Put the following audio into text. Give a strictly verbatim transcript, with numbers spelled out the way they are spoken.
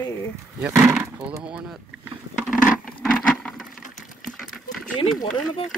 Yep. Pull the horn up. Do you need water in the bucket?